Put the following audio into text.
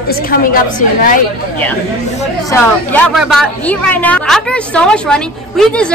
Is coming up soon, right? Yeah. So, yeah, we're about to eat right now. After so much running, we deserve.